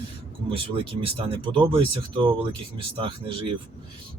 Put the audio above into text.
Комусь великі міста не подобаються, хто в великих містах не жив.